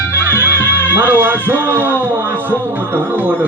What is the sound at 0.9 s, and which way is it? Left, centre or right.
A man's voice, right.